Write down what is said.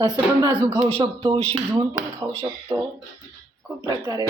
असं पण भाजून खाऊ शकतो, शिजवून पण खाऊ शकतो, खूप प्रकारे.